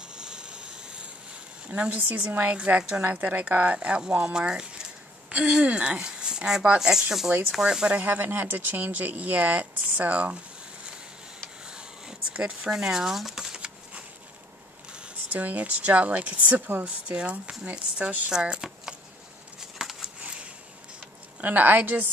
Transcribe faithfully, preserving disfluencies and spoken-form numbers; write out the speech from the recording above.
And I'm just using my X-Acto knife that I got at Walmart. I, I bought extra blades for it, but I haven't had to change it yet, so it's good for now. It's doing its job like it's supposed to, and it's still sharp. And I just